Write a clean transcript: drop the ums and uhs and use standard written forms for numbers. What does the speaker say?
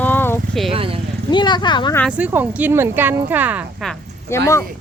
โอเค มาหยังครับ นี่แหละค่ะ มาหาซื้อของกินเหมือนกันค่ะ ค่ะ อย่ามอง